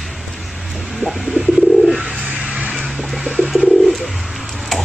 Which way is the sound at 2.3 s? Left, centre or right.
Right.